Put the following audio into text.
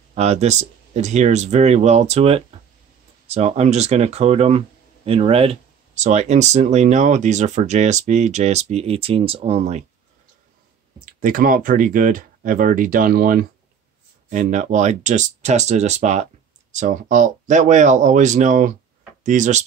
This adheres very well to it. So I'm just going to coat them in red, so I instantly know these are for JSB 18s only. They come out pretty good. I've already done one, and well, I just tested a spot. So that way I'll always know these are